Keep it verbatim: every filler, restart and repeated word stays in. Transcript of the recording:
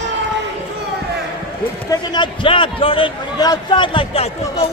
Keep sticking that jab, Jordan. When you get outside like that, just go.